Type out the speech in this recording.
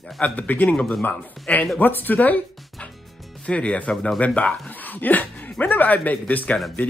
At the beginning of the month. And what's today? 30th of November. Yeah, whenever I make this kind of video,